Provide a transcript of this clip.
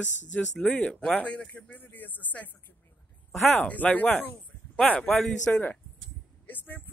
Just live. Why? A cleaner community is a safer community. How? Like why? Proven. Why? Why do you say that? It's been